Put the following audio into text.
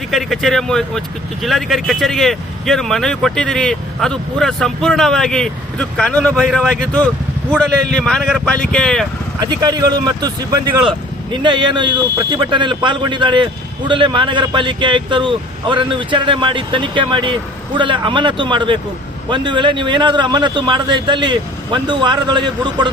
ಜಿಲ್ಲಾಧಿಕಾರಿ ಕಚೇರಿಗೆ ಏನು ಮನವಿ ಕೊಟ್ಟಿದ್ದೀರಿ, ಅದು ಪೂರ ಸಂಪೂರ್ಣವಾಗಿ ಇದು ಕಾನೂನು ಬಾಹಿರವಾಗಿದ್ದು, ಕೂಡಲೇ ಇಲ್ಲಿ ಮಹಾನಗರ ಪಾಲಿಕೆ ಅಧಿಕಾರಿಗಳು ಮತ್ತು ಸಿಬ್ಬಂದಿಗಳು ನಿನ್ನೆ ಏನು ಇದು ಪ್ರತಿಭಟನೆಯಲ್ಲಿ ಪಾಲ್ಗೊಂಡಿದ್ದಾರೆ, ಕೂಡಲೇ ಮಹಾನಗರ ಪಾಲಿಕೆ ಆಯುಕ್ತರು ಅವರನ್ನು ವಿಚಾರಣೆ ಮಾಡಿ, ತನಿಖೆ ಮಾಡಿ ಕೂಡಲೇ ಅಮಾನತು ಮಾಡಬೇಕು. ಒಂದು ವೇಳೆ ನೀವು ಏನಾದರೂ ಅಮಾನತು ಮಾಡದೇ ಇದ್ದಲ್ಲಿ ಒಂದು ವಾರದೊಳಗೆ ಗುಡು.